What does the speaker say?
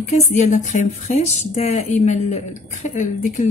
كاس ديال la crème fraîche، دائما ديك.